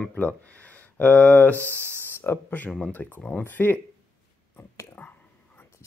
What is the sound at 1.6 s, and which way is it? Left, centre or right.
Speech, right.